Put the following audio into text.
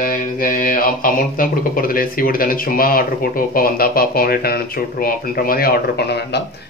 Amount தான் கொடுக்க போகிறது இல்லை, சிஓடி தானே, சும்மா ஆர்டர் போட்டு வைப்போம், வந்தால் பார்ப்போம், ரிட்டர்ன் அனுப்பிச்சி விட்ருவோம் அப்படின்ற மாதிரி ஆர்டர் பண்ண வேண்டாம்.